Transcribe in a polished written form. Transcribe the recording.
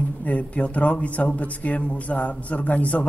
Piotrowi Całbeckiemu za zorganizowanie.